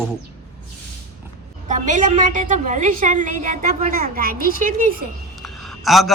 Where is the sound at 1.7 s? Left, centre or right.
Right.